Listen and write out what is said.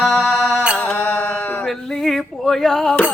వెళ్ళిపోయావా.